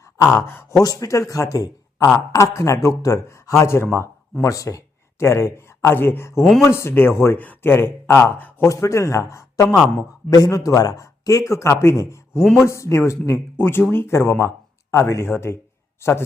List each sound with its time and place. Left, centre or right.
0.3 s speech: left
0.8 s speech: left
2.1 s speech: left
3.6 s speech: left
4.4 s speech: left
5.2 s speech: left
6.4 s speech: centre
6.7 s speech: left
8.6 s speech: left
12.4 s speech: centre
12.6 s speech: left